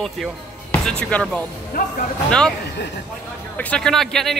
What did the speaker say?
With you. Since you gutterballed. Nope. Nope. Looks like you're not getting any.